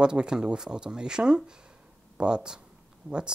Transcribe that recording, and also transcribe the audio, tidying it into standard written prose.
What we can do with automation, but let's